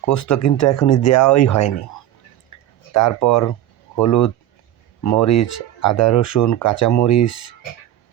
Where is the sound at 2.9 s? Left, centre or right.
Left.